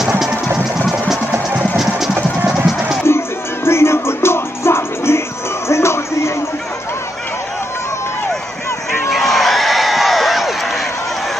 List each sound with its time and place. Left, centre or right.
2.4 s music: centre
3.1 s music: left
9.1 s a sound: centre